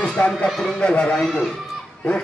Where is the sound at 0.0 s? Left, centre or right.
Centre.